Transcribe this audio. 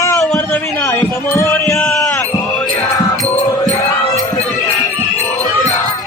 Varad Vinayak Morya.